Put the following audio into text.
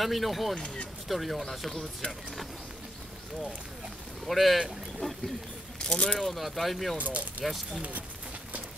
南の方に来とるような植物じゃろ。これ、このような大名の屋敷に。